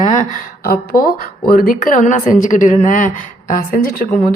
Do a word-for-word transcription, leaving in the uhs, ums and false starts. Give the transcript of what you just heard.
அப்போது ஒரு திக்கரை வந்து நான் செஞ்சுக்கிட்டு இருந்தேன். செஞ்சிட்ருக்கும்போது.